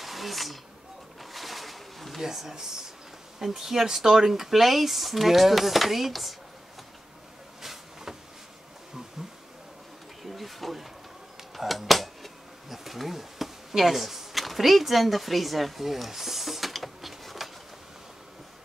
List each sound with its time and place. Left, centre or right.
0.0 s speech: centre
1.3 s a sound: centre
2.2 s speech: centre
7.6 s vehicle: centre
10.2 s bee: centre
11.5 s a sound: centre